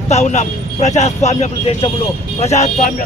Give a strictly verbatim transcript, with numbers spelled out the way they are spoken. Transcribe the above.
ఉన్నాం. ప్రజాస్వామ్యం దేశంలో ప్రజాస్వామ్య.